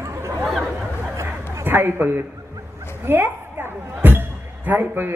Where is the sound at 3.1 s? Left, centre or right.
Right.